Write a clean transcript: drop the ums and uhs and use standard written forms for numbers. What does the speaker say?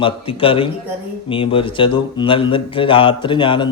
മത്തിക്കറിയും മീൻ പൊരിച്ചതും. ഇന്നലെ എന്നിട്ട് രാത്രി ഞാൻ.